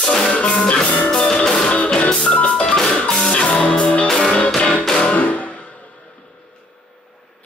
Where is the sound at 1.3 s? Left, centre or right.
Centre.